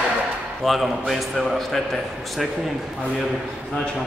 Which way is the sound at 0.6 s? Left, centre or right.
Centre.